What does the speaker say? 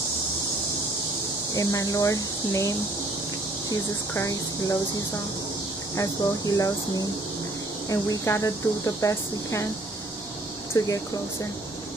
In my Lord's name, Jesus Christ, He loves you all as well. He loves me. And we got to do the best we can to get closer.